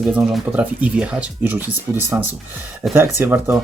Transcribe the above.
Wiedzą, że on potrafi i wjechać, i rzucić z półdystansu. Te akcje warto